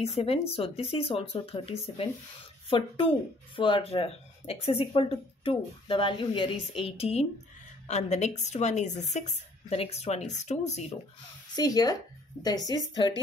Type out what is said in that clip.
37. So this is also 37. For 2, for x is equal to 2, the value here is 18, and the next one is 6, the next one is 2, 0. See here, this is 37.